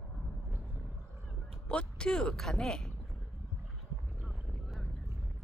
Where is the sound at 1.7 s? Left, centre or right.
Centre.